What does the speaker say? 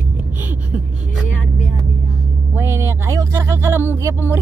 Wene ka. Ay, karakal ka la mu kaya pa mu